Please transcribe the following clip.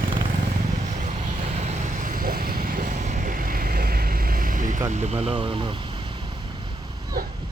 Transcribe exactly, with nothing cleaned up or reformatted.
ഈ കല്ലുമല.